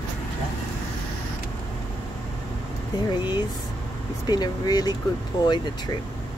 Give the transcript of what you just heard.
There he is. He's been a really good boy the trip.